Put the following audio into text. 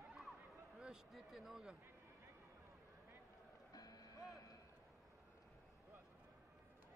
Veš, di ti je noga.